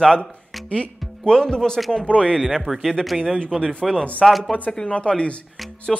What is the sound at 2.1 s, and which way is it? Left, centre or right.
Speech, left.